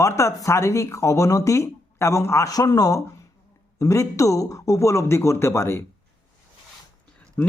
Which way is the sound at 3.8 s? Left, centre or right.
Left.